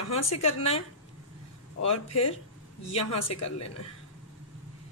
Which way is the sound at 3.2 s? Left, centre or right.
Left.